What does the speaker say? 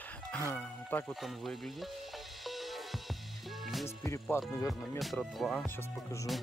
Вот так вот он выглядит. Здесь перепад, наверное, метра два. Сейчас покажу.